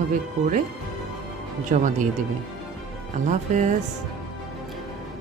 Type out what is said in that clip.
করে জমা দিয়ে দেবে। আল্লাহ হাফেজ।